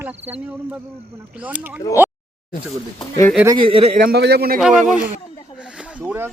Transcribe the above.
লাগছে, আমি ওরম ভাবে উঠবো না, অন্য অন্য। এটা কি এরম ভাবে যাবো নাকি? বাবা গো।